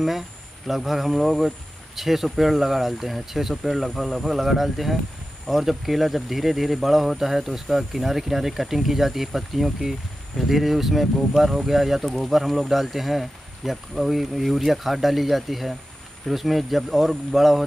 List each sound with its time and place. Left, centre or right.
0.7 s speech: centre